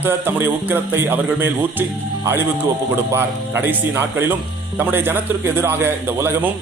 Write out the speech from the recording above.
தம்முடைய உக்கிரத்தை அவர்கள் மேல் ஊற்றி அழிவுக்கு ஒப்புக் கொடுப்பார். கடைசி நாட்களிலும் தம்முடைய ஜனத்திற்கு எதிராக இந்த உலகமும்